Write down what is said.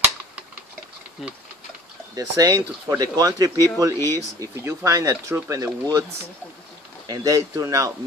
The saying for the country people is, if you find a troop in the woods and they turn out.